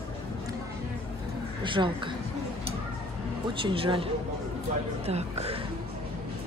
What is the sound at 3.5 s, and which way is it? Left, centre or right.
Speech, centre.